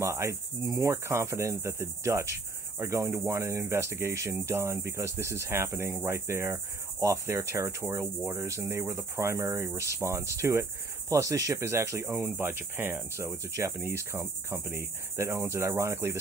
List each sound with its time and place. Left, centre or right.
0.0 s cricket: right
8.5 s speech: right